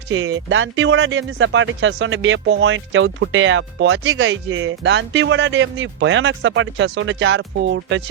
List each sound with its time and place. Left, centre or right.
0.1 s speech: right